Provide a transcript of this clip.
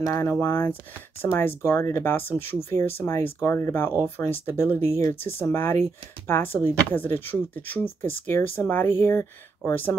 Nine of Wands. Somebody's guarded about some truth here. Somebody's guarded about offering stability here to somebody, possibly because of the truth. The truth could scare somebody here, or somebody.